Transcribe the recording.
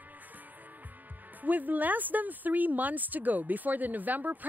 With less than 3 months to go before the November